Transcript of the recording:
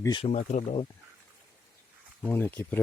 Більше метра дали. Вон які.